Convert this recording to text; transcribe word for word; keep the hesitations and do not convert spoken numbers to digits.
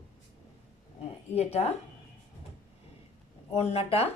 ইয়েটা, ওড়নাটা।